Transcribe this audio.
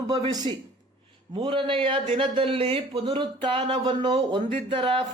ಅನುಭವಿಸಿ ಮೂರನೆಯ ದಿನದಲ್ಲಿ ಪುನರುತ್ಥಾನವನ್ನು ಹೊಂದಿದ್ದರ.